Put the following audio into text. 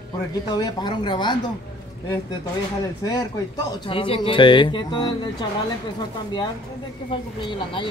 Porque aquí todavía pasaron grabando. Todavía sale el cerco y todo, charral. Sí, es que todo el charral empezó a cambiar desde que fue el cumpleaños de la Naya.